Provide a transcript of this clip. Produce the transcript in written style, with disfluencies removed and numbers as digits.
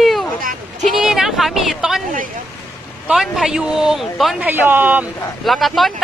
ที่นี่นะคะมีต้นพยุง ต้นพยอม แล้วก็ต้น